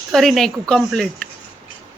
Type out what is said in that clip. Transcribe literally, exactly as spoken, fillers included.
કરી નાખ્યું કમ્પ્લીટ.